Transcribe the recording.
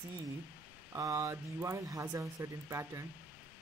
See, the URL has a certain pattern.